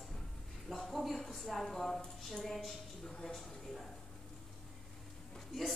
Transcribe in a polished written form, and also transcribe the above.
Lahko bi jih poslali gor še več, če bi jih več pridelali. Jaz.